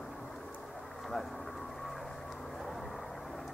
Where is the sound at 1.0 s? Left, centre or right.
Centre.